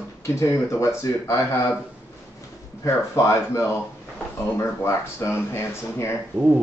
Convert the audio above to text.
Continuing with the wetsuit, I have a pair of 5 mil Omer Blackstone pants in here. Ooh.